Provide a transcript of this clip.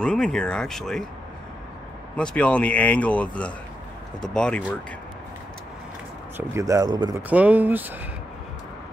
Room in here, actually. Must be all in the angle of the bodywork. So give that a little bit of a close.